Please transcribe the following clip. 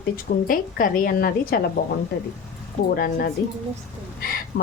పట్టించుకుంటే కర్రీ అన్నది చాలా బాగుంటుంది, కూర అన్నది.